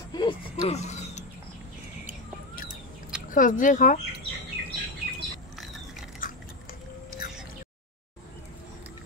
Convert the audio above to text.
Sauce দিয়ে খাও।